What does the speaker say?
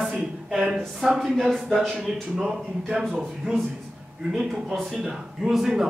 See, and something else that you need to know in terms of uses, you need to consider using a